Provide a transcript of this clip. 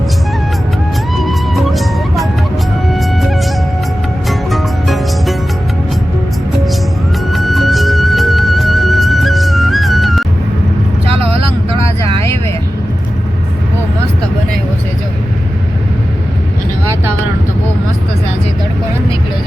ચાલો, અલંગ તળાજા હાઈવે બહુ મસ્ત બનાવ્યો છે જો. અને વાતાવરણ તો બહુ મસ્ત છે. આજે તડકો નથી નીકળ્યો.